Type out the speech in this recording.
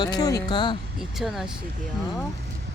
키우니까. 2,000원씩이요.